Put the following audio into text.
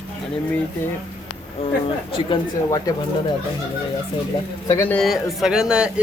आणि मी इथे चिकनचे वाटे भरणार आहे आता. हे बघा, या साईडला सगळ्यांना सगळ्यांना.